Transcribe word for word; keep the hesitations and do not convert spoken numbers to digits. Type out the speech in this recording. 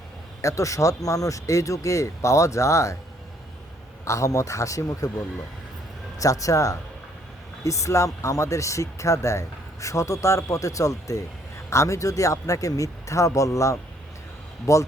এত সৎ মানুষ এই যুগে পাওয়া যায়? আহমদ হাসি মুখে বলল, চাচা, ইসলাম আমাদের শিক্ষা দেয় সততার পথে চলতে। আমি যদি আপনাকে মিথ্যা বললাম বল।